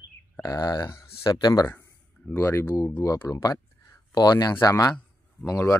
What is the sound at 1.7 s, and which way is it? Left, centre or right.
Speech, left.